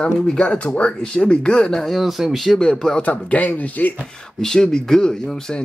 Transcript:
I mean, we got it to work. It should be good now, you know what I'm saying? We should be able to play all type of games and shit. We should be good, you know what I'm saying?